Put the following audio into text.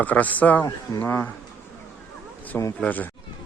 Краса на цьому пляжі.